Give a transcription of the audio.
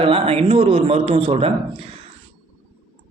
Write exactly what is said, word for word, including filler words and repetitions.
நான் இன்னொரு ஒரு மருத்துவம் சொல்கிறேன்.